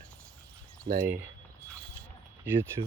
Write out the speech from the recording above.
ใน YouTube.